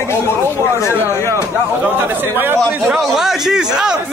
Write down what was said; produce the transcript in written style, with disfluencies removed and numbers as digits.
Yo, YG's up.